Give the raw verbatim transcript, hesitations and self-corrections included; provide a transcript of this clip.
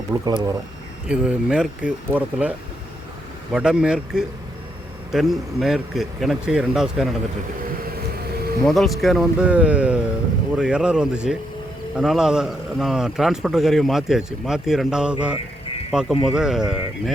Blue colour வரும். இது மேற்கு ஓரத்தில் வடமேற்கு தென் மேற்கு இணைச்சி ரெண்டாவது ஸ்கேன் நடந்துகிட்ருக்கு. முதல் ஸ்கேன் வந்து ஒரு எரர் வந்துச்சு. அதனால் அதை நான் டிரான்ஸ்மிட்டர் கருவியை மாற்றியாச்சு. மாற்றி ரெண்டாவதாக பார்க்கும்போது.